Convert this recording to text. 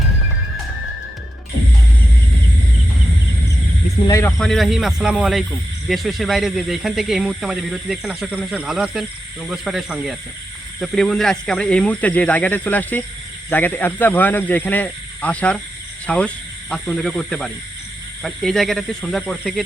বিসমিল্লাহির রহমানির রহিম, আসসালামু আলাইকুম। দেশ দেশের বাইরে যে যেখান থেকে এই মুহূর্তে আমাদের ভিডিওটি দেখছেন, আশা করি আপনারা সবাই ভালো আছেন এবং গোসপাটের সঙ্গে আছেন। তো প্রিয় বন্ধুরা, আজকে আমরা এই মুহূর্তে যে জায়গাটা চলে আসছি, জায়গাটা এতটা ভয়ানক যে এখানে আসার সাহস আজ পর্যন্ত কেউ করতে পারিনি। কারণ এই জায়গাটাতে সন্ধ্যার পর থেকে।